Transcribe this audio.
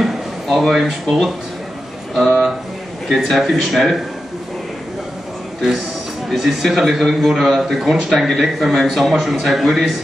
Aber im Sport geht sehr viel schnell. Es ist sicherlich irgendwo der Grundstein gelegt, wenn man im Sommer schon sehr gut ist.